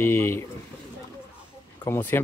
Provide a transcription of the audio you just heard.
Y como siempre.